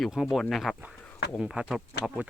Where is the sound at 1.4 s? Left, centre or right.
Centre.